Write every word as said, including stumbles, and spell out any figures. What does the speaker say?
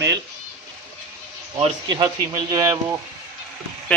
Mail और इसके साथ फीमेल जो है वो।